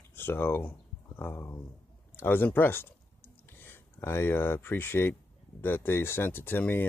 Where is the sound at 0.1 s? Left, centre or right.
Left.